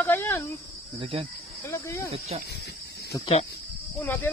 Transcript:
Lagayan. Lagyan. Lagayan. Katsa. Katsa. Kung natin.